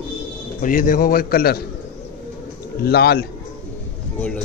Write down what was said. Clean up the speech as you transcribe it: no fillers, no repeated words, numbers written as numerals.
और ये देखो भाई कलर लाल। गोल्डन।